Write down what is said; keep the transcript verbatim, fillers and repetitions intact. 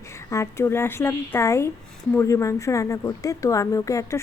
আর চলে আসলাম তাই মুরগির মাংস রান্না করতে। তো আমি ওকে একটা।